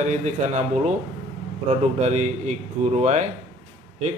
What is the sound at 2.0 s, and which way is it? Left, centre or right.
Speech, right.